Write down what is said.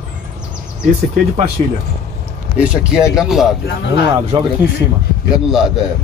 Esse aqui é de pastilha. Esse aqui é granulado. Granulado, joga aqui em cima. Granulado, é.